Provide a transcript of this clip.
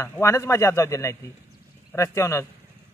वाहनच माझी आत जाऊ दिली नाही ती रस्त्यावरच.